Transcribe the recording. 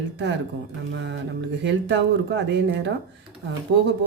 ஹெல்த்தாக இருக்கும். நம்மளுக்கு ஹெல்த்தாகவும் இருக்கும். அதே நேரம் போக போக.